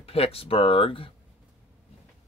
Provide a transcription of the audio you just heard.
Pittsburgh.